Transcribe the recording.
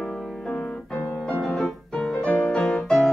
(no speech)